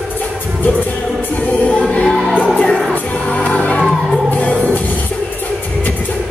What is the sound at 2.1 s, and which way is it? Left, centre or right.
Music, centre.